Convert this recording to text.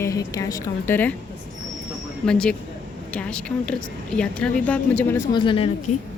हे cash counter आहे, म्हणजे कॅश काउंटर यात्रा विभाग, म्हणजे मला समजलं नाही नक्की.